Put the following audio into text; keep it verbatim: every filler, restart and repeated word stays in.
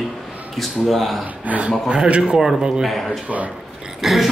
que estuda mesmo aquacultura. Hardcore o bagulho. É, hardcore.